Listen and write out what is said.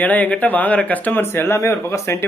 ஏன்னா என்கிட்ட வாங்குற கஸ்டமர்ஸ் எல்லாமே ஒரு பக்கம்.